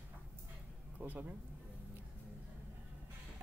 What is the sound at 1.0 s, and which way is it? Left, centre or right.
Speech, right.